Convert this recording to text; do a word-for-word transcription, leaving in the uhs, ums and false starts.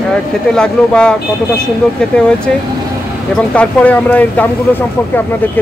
খেতে লাগলো বা কতটা সুন্দর খেতে হয়েছে, এবং তারপরে আমরা এর দামগুলো সম্পর্কে আপনাদেরকে।